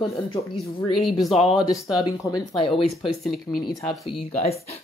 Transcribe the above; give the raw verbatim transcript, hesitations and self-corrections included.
And drop these really bizarre, disturbing comments I always post in the community tab for you guys.